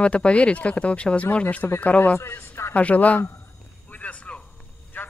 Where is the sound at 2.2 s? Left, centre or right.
Left.